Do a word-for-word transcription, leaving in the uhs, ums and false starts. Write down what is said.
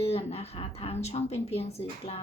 ตือนนะคะ ทางช่องเป็นเพียงสื่อกลาง